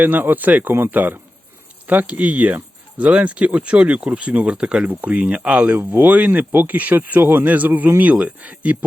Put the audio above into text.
На оцей коментар. Так і є. Зеленський очолює корупційну вертикаль в Україні, але воїни поки що цього не зрозуміли. І